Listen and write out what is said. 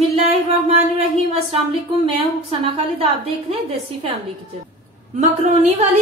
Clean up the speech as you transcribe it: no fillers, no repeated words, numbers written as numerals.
बिस्मिल्लाहिर्रहमानिर्रहीम। अस्सलाम वालेकुम, मैं हूं रुखसाना खालिद, आप देख रहे हैं देसी family kitchen. Macaroni वाली।